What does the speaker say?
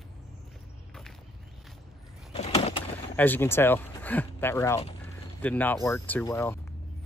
As you can tell, that route did not work too well.